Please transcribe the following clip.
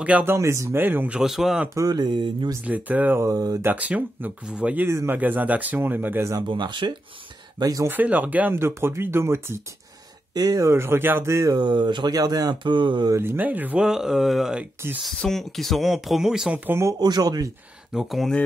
Regardant mes emails, donc je reçois un peu les newsletters d'Action. Donc vous voyez les magasins d'Action, les magasins Bon Marché, bah, ils ont fait leur gamme de produits domotiques. Et je regardais un peu l'email, je vois qu'ils seront en promo, ils sont en promo aujourd'hui. Donc on est